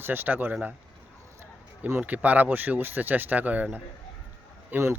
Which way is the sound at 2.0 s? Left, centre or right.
Right.